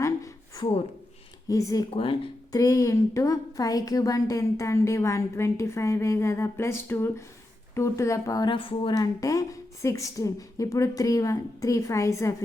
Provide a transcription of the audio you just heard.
1 4 is equal 3 into 5 cube అంటే ఎంత అండి? 125 కదా. Plus 2 2 to the power of 4 అంటే 16. ఇప్పుడు 3 1 3 5.